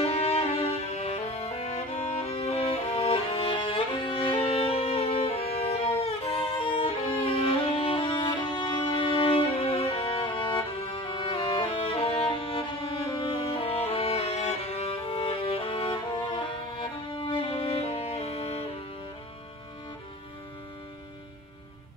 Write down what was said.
(no speech)